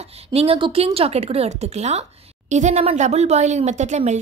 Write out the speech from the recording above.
நீங்கள் cooking chocolate கூட எடுத்துக்கலாம். இதை நம்ம டபுள் பாயிலிங் மெத்தடில் மெல்ட்.